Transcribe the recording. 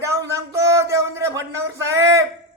जाऊन सांगतो देवेंद्र फडणवीस साहेब.